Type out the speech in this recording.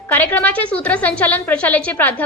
कार्यक्रमाचे सूत्रसंचालन प्रशालेचे प्राध्यापक.